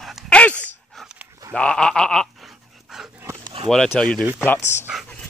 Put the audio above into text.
S! Nah, ah, ah, ah. What I tell you to do, Platz.